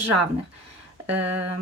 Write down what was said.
Державних.